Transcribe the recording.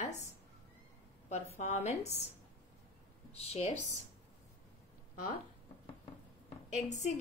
As performance shares or executive.